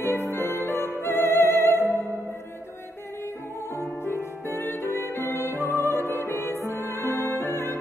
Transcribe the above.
Per due begli occhi, per due begli occhi mi.